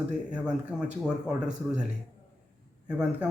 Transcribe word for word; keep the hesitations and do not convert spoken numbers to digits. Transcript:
ह्या बांधकामाची work order सुरू झाली. हे बांधकाम.